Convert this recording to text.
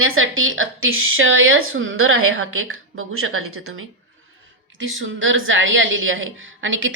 यासाठी अतिशय सुंदर आहे हा केक. बघू शकाल इथे तुम्ही किती सुंदर जाळी आलेली आहे आणि किती.